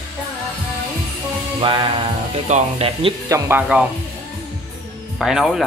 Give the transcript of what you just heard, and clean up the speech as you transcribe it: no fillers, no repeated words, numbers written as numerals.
Và cái con đẹp nhất trong ba con, phải nói là.